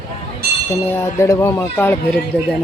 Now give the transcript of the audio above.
તમે આ દડવામાં કાળ ભૈરવ દાદાનું.